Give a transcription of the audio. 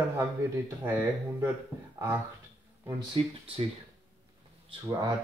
Dann haben wir die 378 zu A.